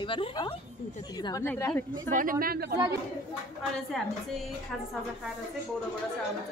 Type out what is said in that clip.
अहिले चाहिँ हामी चाहिँ खाजासाजा खाएर चाहिँ बौद्धबाट चाहिँ अब।